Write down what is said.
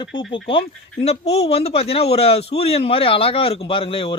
பூ பூக்கும். இந்த பூ வந்து பார்த்தீங்கன்னா ஒரு சூரியன் மாதிரி அழகாக இருக்கும் பாருங்களேன்.